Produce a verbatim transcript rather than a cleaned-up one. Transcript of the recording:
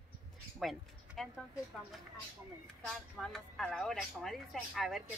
Bueno, entonces vamos a comenzar, manos a la obra, como dicen, a ver qué